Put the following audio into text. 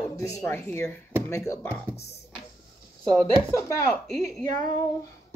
This right here, makeup box. So that's about it, y'all.